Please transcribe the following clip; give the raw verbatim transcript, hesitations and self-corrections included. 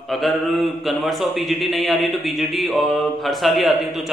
अगर converse of P G T नहीं आ रही है तो P G T और हर साल ही आती है, तो।